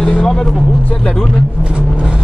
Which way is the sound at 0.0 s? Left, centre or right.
Centre.